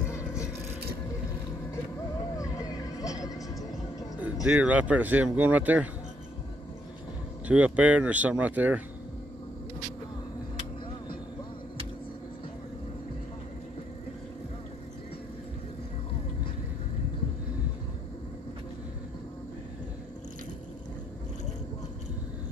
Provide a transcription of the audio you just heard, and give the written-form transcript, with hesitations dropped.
Deer right there. See him going right there? Two up there, and there's some right there.